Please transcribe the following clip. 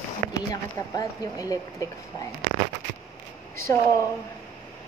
Hindi nakatapat yung electric fan. So,